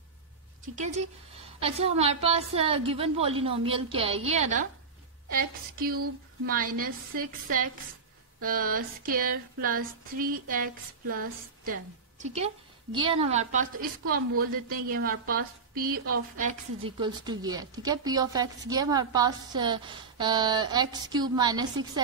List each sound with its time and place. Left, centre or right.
0.7 s a woman's voice: centre
5.3 s a sound: right
14.4 s a woman's voice: right